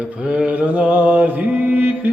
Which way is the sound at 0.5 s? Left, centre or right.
Right.